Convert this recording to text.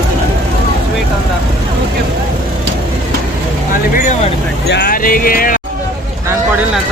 Sweet ಅಂತ ಅಲ್ಲಿ video ಮಾಡಿ. ಯಾರಿಗೆ? ನಾನು ಕೊಡಿಲ್ಲ. ನಾನು.